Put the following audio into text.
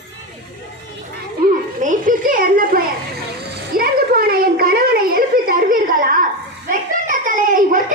மெய்ப்பித்து என்ன பயன்? இறந்து போன என் கணவனை எழுப்பி தருவீர்களா? வெட்டுண்ட தலையை ஒட்டி.